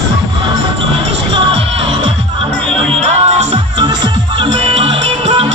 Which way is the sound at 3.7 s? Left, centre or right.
Right.